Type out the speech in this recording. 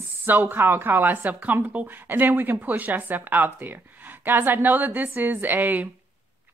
So-called call ourselves comfortable, and then we can push ourselves out there. Guys, I know that this is a